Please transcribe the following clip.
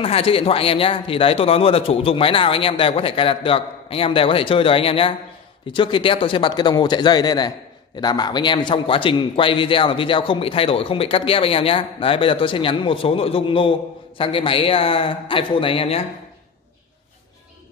Hai chiếc điện thoại anh em nhé. Thì đấy, tôi nói luôn là chủ dùng máy nào anh em đều có thể cài đặt được, anh em đều có thể chơi được anh em nhé. Thì trước khi test tôi sẽ bật cái đồng hồ chạy dây đây này để đảm bảo với anh em trong quá trình quay video là video không bị thay đổi, không bị cắt ghép anh em nhé. Đấy, bây giờ tôi sẽ nhắn một số nội dung lô sang cái máy iPhone này anh em nhé.